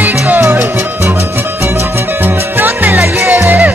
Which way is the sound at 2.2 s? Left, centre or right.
Right.